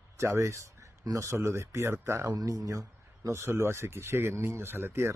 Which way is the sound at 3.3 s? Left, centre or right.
Right.